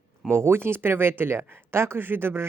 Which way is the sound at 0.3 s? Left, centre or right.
Right.